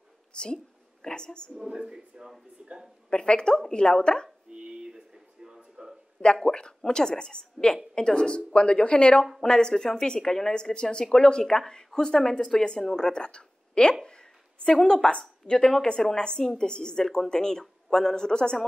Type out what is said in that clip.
Sí, gracias. Descripción física. Perfecto. ¿Y la otra? Y descripción psicológica. De acuerdo, muchas gracias. Bien, entonces, cuando yo genero una descripción física y una descripción psicológica, justamente estoy haciendo un retrato. ¿Bien? Segundo paso, yo tengo que hacer una síntesis del contenido. Cuando nosotros hacemos